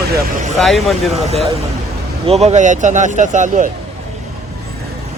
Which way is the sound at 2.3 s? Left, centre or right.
Right.